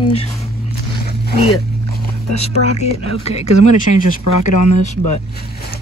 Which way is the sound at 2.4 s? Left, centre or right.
Centre.